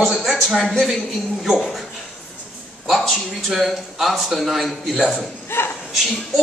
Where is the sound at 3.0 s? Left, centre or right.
Centre.